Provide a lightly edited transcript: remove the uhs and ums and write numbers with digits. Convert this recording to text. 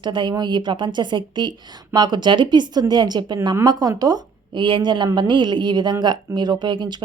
దైవం, ఈ ప్రపంచ శక్తి మాకు జరిపిస్తుంది అని చెప్పి నమ్మకంతో ఈ ఏంజల్ నెంబర్ని ఈ విధంగా మీరు ఉపయోగించుకొని.